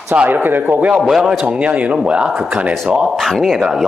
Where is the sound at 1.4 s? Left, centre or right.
Right.